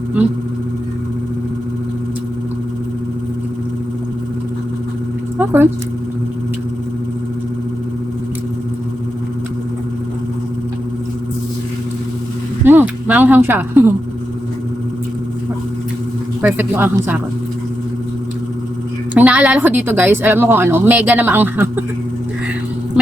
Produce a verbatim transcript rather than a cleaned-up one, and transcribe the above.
Mm. Okay. Mm, maanghang siya. Perfect yung anghang sa akin. Ang naalala ko dito guys, alam mo kung ano, mega na maanghang.